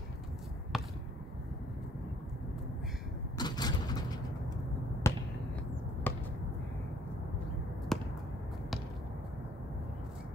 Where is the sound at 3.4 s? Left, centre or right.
Centre.